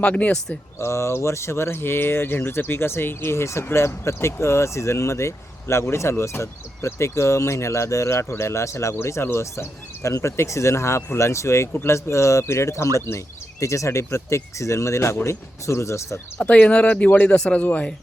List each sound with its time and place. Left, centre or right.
0.0 s speech: left
0.8 s speech: left
16.4 s speech: left